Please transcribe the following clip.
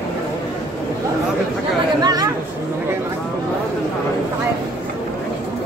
يلا يا جماعة. تعالوا.